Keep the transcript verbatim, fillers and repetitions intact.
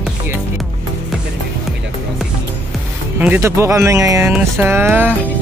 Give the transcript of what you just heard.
Yes, ito rin may mga Milagros City. Nandito po kami ngayon sa